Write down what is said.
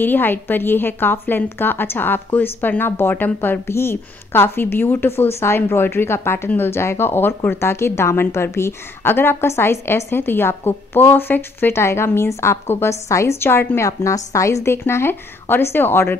मेरी हाइट पर ये है काफ लेंथ का। अच्छा, आपको इस पर ना बॉटम पर भी काफ़ी ब्यूटीफुल सा एम्ब्रॉयडरी का पैटर्न मिल जाएगा और कुर्ता के दामन पर भी। अगर आपका साइज़ S है तो ये आपको परफेक्ट फिट आएगा। मीन्स आपको बस साइज़ चार्ट में अपना साइज़ देखना है और इसे ऑर्डर।